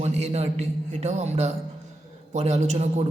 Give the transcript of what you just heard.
nRT, এটাও আমরা পরে আলোচনা করব।